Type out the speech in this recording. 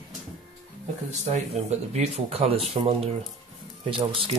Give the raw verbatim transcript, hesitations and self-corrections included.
Look at the state of him, but the beautiful colours from under his old skin.